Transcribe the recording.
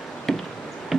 (no speech)